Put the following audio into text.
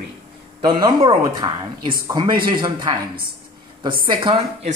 The number of time is compensation times. The second is